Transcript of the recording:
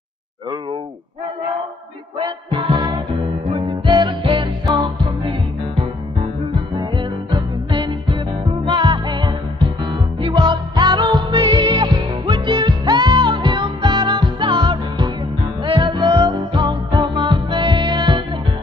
Hello. Hello, request line. Would you dedicate a song for me? To the best looking man who slipped through my hands. He walked out on me. Would you tell him that I'm sorry? Play a love song for my man.